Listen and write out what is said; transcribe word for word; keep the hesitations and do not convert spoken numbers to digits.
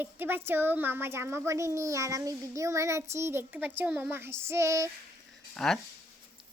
দেখতে পাচ্ছ মামা জামা পরেনি আর আমি ভিডিও বানাচ্ছি। দেখতে পাচ্ছ মামা হাসছে। আর?